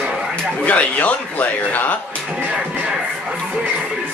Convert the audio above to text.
We've got a young player, huh?